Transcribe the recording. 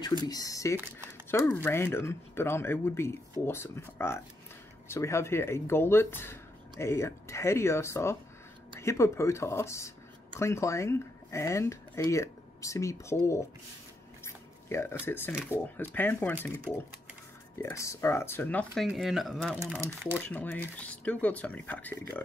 Would be sick. So random, but it would be awesome. Alright, so we have here a Golett, a Teddiursa, Hippopotas, Klinklang, and a Simipour. Yeah, that's it, Simipour. There's Panpour and Simipour. Yes, alright, so nothing in that one, unfortunately. Still got so many packs here to go.